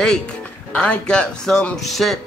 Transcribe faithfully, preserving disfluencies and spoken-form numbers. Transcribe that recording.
I got some shit.